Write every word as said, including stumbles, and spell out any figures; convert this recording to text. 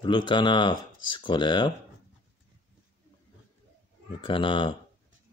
Le Canard scolaire, Le Canard.